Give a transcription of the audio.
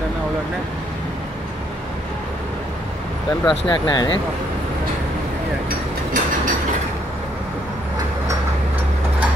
දැන් අවුලක් නෑ. දැන් ප්‍රශ්නයක් නෑ නේ.